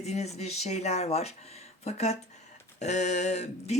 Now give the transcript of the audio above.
Bir şeyler var. Fakat bir